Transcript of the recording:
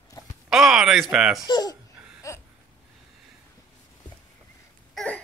Oh, nice pass.